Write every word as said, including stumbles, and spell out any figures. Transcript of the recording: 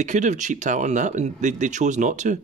They could have cheaped out on that, and they, they chose not to.